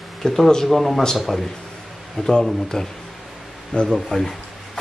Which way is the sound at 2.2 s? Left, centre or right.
Left.